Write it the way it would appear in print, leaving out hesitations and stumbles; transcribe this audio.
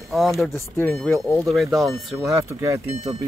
Under the steering wheel all the way down, so you'll have to get into a bit